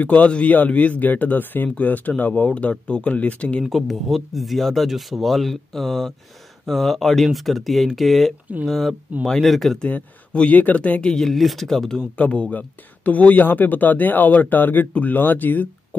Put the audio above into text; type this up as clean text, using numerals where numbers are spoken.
Because we always get the same question about the token listing. इनको बहुत ज़्यादा जो सवाल ऑडियंस करती है, इनके माइनर करते हैं, वो ये करते हैं कि ये लिस्ट कब होगा। तो वो यहाँ पे बता दें, our target to launch is।